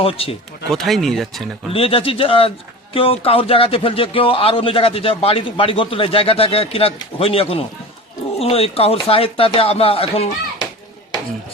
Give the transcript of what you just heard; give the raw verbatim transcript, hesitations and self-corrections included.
হচ্ছে। কোথায় নিয়ে যাচ্ছেন এখন? নিয়ে যাচ্ছি যে, আহ, কেউ কারোর জায়গাতে ফেলছে, কেউ আর অন্য জায়গাতে যায়। বাড়ি বাড়ি ঘর তো নেই, জায়গাটাকে কিনা হয়নি এখনো। উ- কারোর সাহায্যতাতে আমরা এখন।